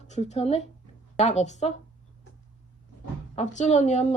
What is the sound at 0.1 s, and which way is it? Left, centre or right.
A woman's voice, centre.